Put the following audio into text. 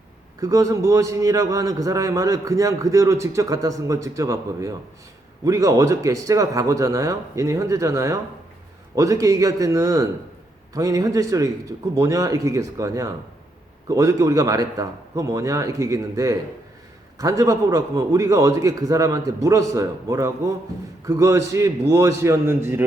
그것은 무엇이니라고 하는 그 사람의 말을 그냥 그대로 직접 갖다 쓴 걸 직접화법이에요. 우리가 어저께, 시제가 과거잖아요. 얘는 현재잖아요. 어저께 얘기할 때는 당연히 현재 시제로 얘기했죠. 그거 뭐냐 이렇게 얘기했을 거 아니야. 그 어저께 우리가 말했다. 그거 뭐냐 이렇게 얘기했는데 간접화법으로 바꾸면 우리가 어저께 그 사람한테 물었어요. 뭐라고? 그것이 무엇이었는지를.